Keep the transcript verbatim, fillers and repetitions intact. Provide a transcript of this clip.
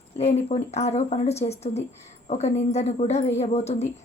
లేనిపోని ఆరోపణలు చేస్తుంది. ఒక నిందను కూడా వేయబోతుంది.